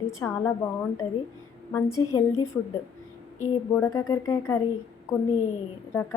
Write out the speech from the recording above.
చాలా బాగుంటుంది, మంచి హెల్దీ ఫుడ్. ఈ బోడకాకరకాయ కర్రీ కొన్ని రకాల.